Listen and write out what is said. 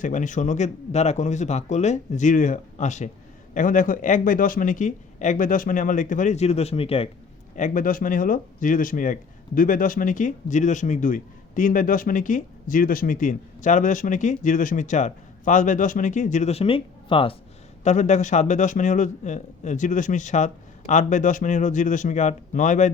মানে শূন্যকে দ্বারা কোনো কিছু ভাগ করলে জিরো আসে। এখন দেখো 1/10 মানে কি? 1/10 মানে আমরা লিখতে পারি 0.1। 1/10 মানে হলো 0.1। 2/10 মানে কি? 0.2। 3/10 মানে কি? 0.3। 4/10 মানে কি? 0.4। 5/10 মানে কি? 0.5। তারপর দেখো 7/10 মানে হলো 0.7। 8/10 মানে হলো 0.8। 9 বাই